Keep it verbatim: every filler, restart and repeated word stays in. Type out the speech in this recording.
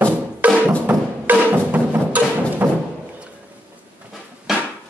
(no speech)